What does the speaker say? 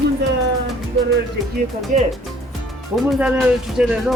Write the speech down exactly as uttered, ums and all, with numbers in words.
보문산 이거를 이제 기획한 게 보문산을 주제로 해서.